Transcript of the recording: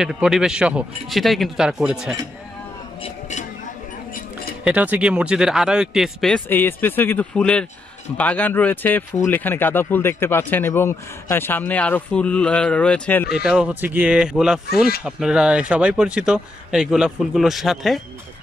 পরিবেশ সহ, সেটাই কিন্তু তারা করেছে। এটা হচ্ছে গিয়ে মসজিদের আরও একটি স্পেস। এই স্পেসেও কিন্তু ফুলের বাগান রয়েছে, ফুল এখানে গাঁদা ফুল দেখতে পাচ্ছেন এবং সামনে আরো ফুল রয়েছে। এটাও হচ্ছে গিয়ে গোলাপ ফুল, আপনারা সবাই পরিচিত এই গোলাপ ফুলগুলোর সাথে।